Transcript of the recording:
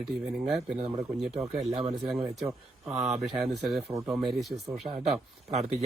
Evening, പിന്നെ നമ്മുടെ കുഞ്ഞിട്ടോക്ക് എല്ലാം മനസ്സിലങ്ങ് വെച്ചോ. അഭിഷേകം ഫ്രൂട്ടോ മേരി ശുശ്രൂഷ കേട്ടോ. പ്രാർത്ഥിക്കാം.